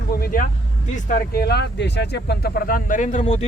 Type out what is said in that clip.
भूमी द्या. 30 तारखेला देशाचे पंतप्रधान नरेंद्र मोदी.